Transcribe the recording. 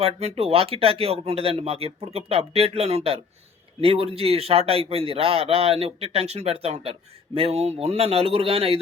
Department walkie talkie ఒకటి ఉంటుందండి మాకు, ఎప్పటికప్పుడు అప్డేట్లోనే ఉంటారు. నీ గురించి షార్ట్ అయిపోయింది రా రా అని ఒకటి టెన్షన్ పెడతా ఉంటారు. మేము ఉన్న నలుగురు కానీ ఐదు.